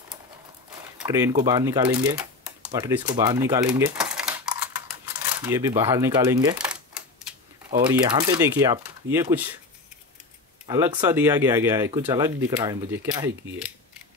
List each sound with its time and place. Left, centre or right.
0.7 s typewriter: centre
5.4 s speech: centre
7.7 s speech: centre
10.7 s speech: centre